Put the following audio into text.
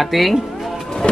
Ating.